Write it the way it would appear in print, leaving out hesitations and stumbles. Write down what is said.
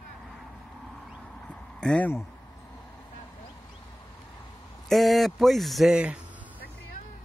É, amor? É, pois é.